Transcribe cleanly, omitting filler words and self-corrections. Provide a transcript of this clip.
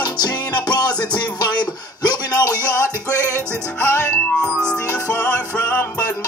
Chain a positive vibe. Loving how we are, the grades, it's high. Still far from bad.